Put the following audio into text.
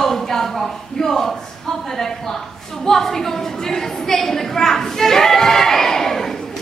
Oh, Gavroche, you're top of the class. So what are we going to do with the snake in the grass?